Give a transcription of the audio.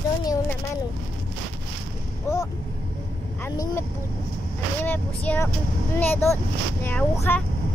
Ni una mano. O a mí me pusieron un dedo de aguja.